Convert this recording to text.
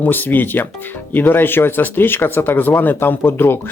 Світі. І, до речі, оця стрічка — це так званий тамподрук.